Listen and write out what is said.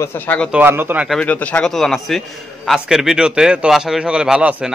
স্বাগত আর নতুন একটা ভিডিওতে স্বাগত জানাচ্ছি আজকের ভিডিওতে। তো আশা করি সকলে ভালো আছেন।